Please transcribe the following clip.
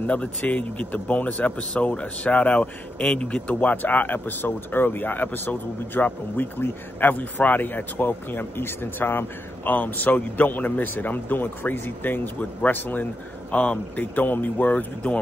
Another tier, you get the bonus episode, a shout out, and you get to watch our episodes early. Our episodes will be dropping weekly every Friday at 12 p.m. Eastern time. So you don't want to miss it. I'm doing crazy things with wrestling. They throwing me words. We doing